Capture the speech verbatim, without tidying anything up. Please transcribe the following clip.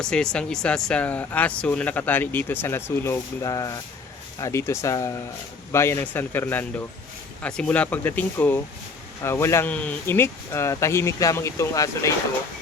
Boses ang isa sa aso na nakatali dito sa nasunog na ah, dito sa bayan ng San Fernando. Ah, simula pagdating ko, ah, walang imik, ah, tahimik lamang itong aso na ito.